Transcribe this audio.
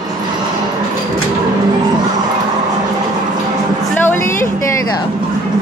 Slowly, there you go.